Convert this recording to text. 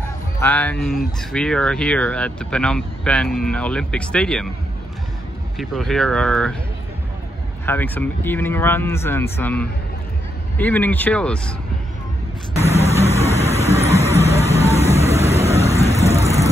And we are here at the Phnom Penh Olympic Stadium. People here are having some evening runs and some evening chills.